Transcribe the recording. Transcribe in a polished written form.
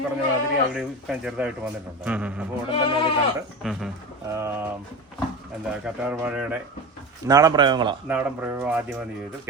പറഞ്ഞ മാതിരി അവിടെ ചെറുതായിട്ട് വന്നിട്ടുണ്ട്. അപ്പോൾ ഉടൻ തന്നെ അത് കണ്ട് എന്താ കറ്റാർ വാഴയുടെ നാടൻ പ്രയോഗങ്ങളാ. നാടൻ പ്രയോഗം ആദ്യമായി ചെയ്തു.